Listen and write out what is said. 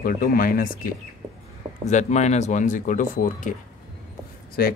Equal to minus k, z minus 1 is equal to 4k. So.